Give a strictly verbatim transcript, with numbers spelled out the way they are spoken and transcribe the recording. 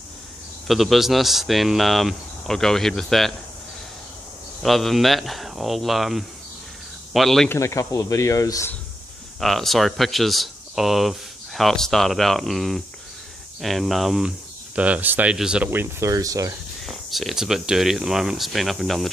for the business, then um, I'll go ahead with that. But other than that, I'll um, might link in a couple of videos, uh, sorry, pictures of how it started out and and um, the stages that it went through. So, see, it's a bit dirty at the moment. It's been up and down the